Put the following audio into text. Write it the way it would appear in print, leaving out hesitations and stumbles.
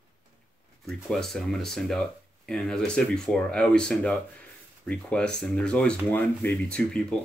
request that I'm going to send out. And as I said before, I always send out requests, and there's always one, maybe two people.